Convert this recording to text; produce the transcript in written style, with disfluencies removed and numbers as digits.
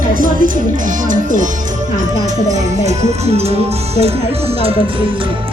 ถ่ายทอดวิถีแห่งความสุขผ่านการแสดงในชุดนี้ โดยใช้ทำนองดนตรี